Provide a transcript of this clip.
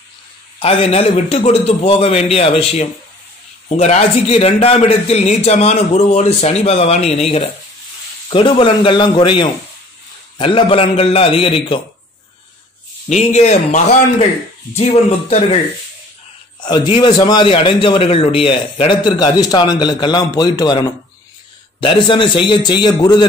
ஆகையினால விட்டு கொடுத்து போக வேண்டிய அவசியம். உங்க ராசிக்கு 2ஆம் இடத்தில் நீச்சமான குருவோடு சனி பகவான் இணைகிறார். கெடு பலன்கள்லாம் குறையும், நல்ல பலன்கள்லாம் அதிகரிக்கும். நீங்க மகான்கள், ஜீவன் முக்தர்கள், ஜீவ சமாதி அடைஞ்சவர்களுடைய இடத்திற்கு அதிஷ்டானங்களுக்கெல்லாம் போயிட்டு வரணும். தரிசனம் செய்ய செய்ய குரு.